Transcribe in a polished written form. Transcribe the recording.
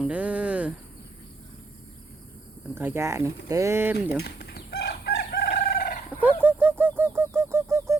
เด้อ มันขยะนี่เต็มอยู่ กุ๊กกุ๊กกุ๊กกุ๊กกุ๊กกุ๊กกุ๊กกุ๊ก